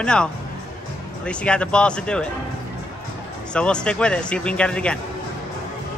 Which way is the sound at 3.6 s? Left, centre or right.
Centre.